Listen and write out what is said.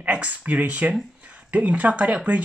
Expiration, the intracardiac pressure